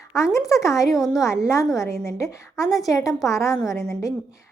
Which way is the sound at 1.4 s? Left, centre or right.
Left.